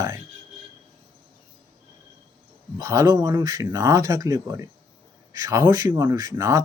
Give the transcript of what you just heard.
ভালো মানুষ না থাকলে পরে, সাহসী মানুষ না।